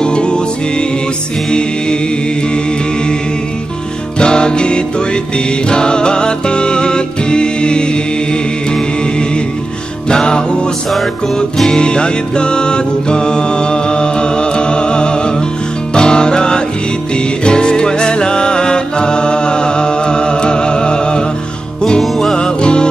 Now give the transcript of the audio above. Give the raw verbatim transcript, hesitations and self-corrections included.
Usisi dagitoy tinabati nausar ko ti dadduma para iti eskwela. Uwa.